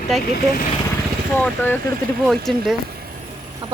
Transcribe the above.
ആക്കിയിട്ട് ഫോട്ടോയൊക്കെ എടുത്തിട്ട് പോയിട്ടുണ്ട്. അപ്പോൾ.